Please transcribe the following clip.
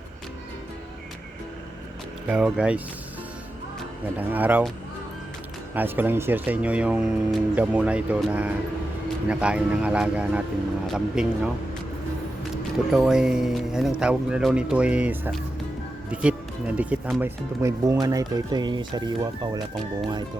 Hello guys, magandang araw. Nais ko lang i-share sa inyo yung damo na ito na kinakain ng alaga natin mga kambing, no? Ito daw ay, anong tawag na daw nito ay sa dikit, na dikit ang may bunga na ito. Ito ay sariwa pa, wala pang bunga ito.